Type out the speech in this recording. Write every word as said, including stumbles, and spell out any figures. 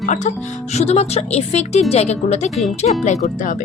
অর্থাৎ শুধুমাত্র এফেক্টিভ জায়গাগুলোতে ক্রিমটি অ্যাপ্লাই করতে হবে।